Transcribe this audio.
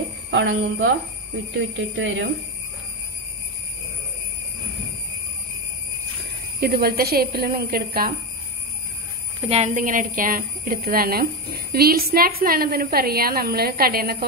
ഉണങ്ങുമ്പോൾ വിട്ട് വിട്ടിട്ട് വരും. ഇതുപോലത്തെ ഷേപ്പിൽ നിങ്ങൾക്ക് എടുക്കാം. അപ്പൊ ഞാനിതിങ്ങനെ എടുത്തതാണ്. വീൽ സ്നാക്സ് എന്നാണ് ഇതിന് പറയുക. നമ്മൾ കടയിൽ നിന്നൊക്കെ.